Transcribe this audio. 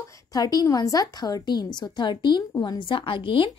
13 ones are 13. So 13 ones are again.